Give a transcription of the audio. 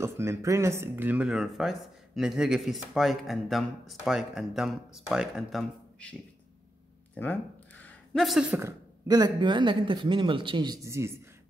Of membranous glomerulonephritis ان تلقى فيه spike and dome، spike and dome، spike and dome shape. تمام؟ نفس الفكرة، قال لك بما انك انت في minimal change disease.